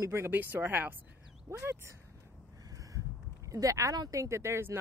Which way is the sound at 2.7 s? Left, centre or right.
Right.